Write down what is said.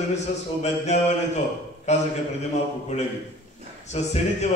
С обедняването, казаха преди малко колеги. С цените.